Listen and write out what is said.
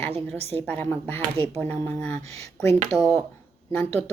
Aling Rosie para magbahagi po ng mga kwento ng totoo.